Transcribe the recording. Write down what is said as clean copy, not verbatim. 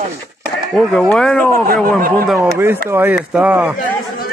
¡Qué bueno! ¡Qué buen punto hemos visto! Ahí está.